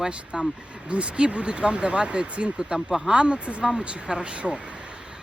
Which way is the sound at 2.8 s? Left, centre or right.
Centre.